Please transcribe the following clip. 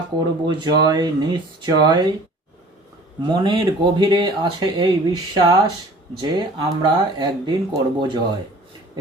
করব জয় নিশ্চয়। মনের গভীরে আছে এই বিশ্বাস যে আমরা একদিন করব জয়।